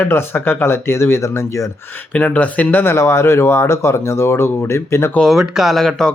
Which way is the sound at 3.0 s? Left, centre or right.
Left.